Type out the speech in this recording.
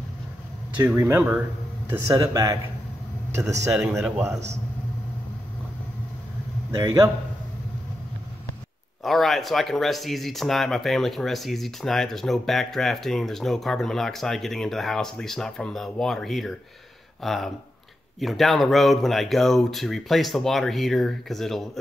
To remember to set it back to the setting that it was. There you go. All right, so I can rest easy tonight. My family can rest easy tonight. There's no backdrafting. There's no carbon monoxide getting into the house, at least not from the water heater. You know, down the road when I go to replace the water heater, because it'll